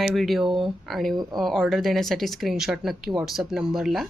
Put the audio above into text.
Video आणि order देण्यासाठी screenshot नक्की व्हॉट्सअप नंबरला.